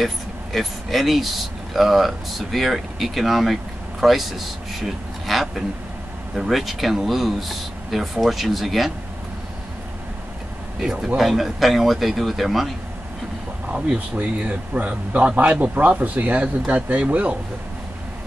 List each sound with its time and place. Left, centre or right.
0.0 s speech: centre
10.8 s speech: centre
13.7 s speech: right